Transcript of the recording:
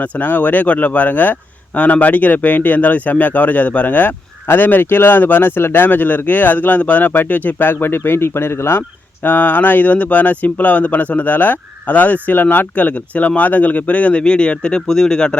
சொன்னாங்க. ஒரே கோட்டில் பாருங்கள், நம்ம அடிக்கிற பெயிண்ட்டு எந்த அளவுக்கு செம்மையாக கவரேஜ் ஆகுது பாருங்கள். அதேமாதிரி கீழே வந்து பார்த்தீங்கன்னா சில டேமேஜில் இருக்குது. அதுக்கெல்லாம் வந்து பார்த்தீங்கன்னா பட்டி வச்சு பேக் பண்ணி பெயிண்டிங் பண்ணியிருக்கலாம். ஆனால் இது வந்து பார்த்தீங்கன்னா சிம்பிளாக வந்து பண்ண சொன்னதால், அதாவது சில நாட்களுக்கு சில மாதங்களுக்கு பிறகு இந்த வீடு எடுத்துகிட்டு புது வீடு கட்டுற.